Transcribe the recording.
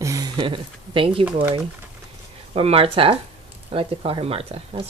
Thank you, Bori. Or Marta. I like to call her Marta. That's